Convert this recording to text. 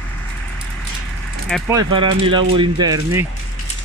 E poi faranno i lavori interni.